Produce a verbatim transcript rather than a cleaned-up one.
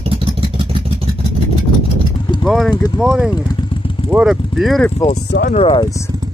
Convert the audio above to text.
Good morning, good morning. What a beautiful sunrise.